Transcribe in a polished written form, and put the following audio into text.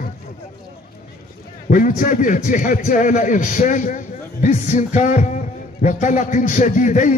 ويتابع اتحاد تاهلة إغشان باستنكار وقلق شديدين.